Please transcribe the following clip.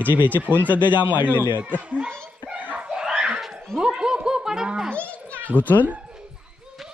ह्याचे फोन सध्या जाम वाढलेले आहेत. गो गो गो पडत. गुचल.